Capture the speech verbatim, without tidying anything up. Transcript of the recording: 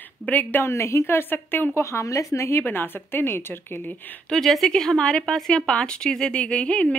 Break down नहीं कर सकते, उनको हार्मलेस नहीं बना सकते नेचर के लिए। तो जैसे कि हमारे पास यहाँ पांच चीज़ें दी गई हैं, इनमें।